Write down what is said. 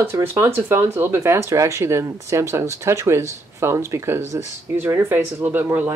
It's a responsive phone. It's a little bit faster actually than Samsung's TouchWiz phones because this user interface is a little bit more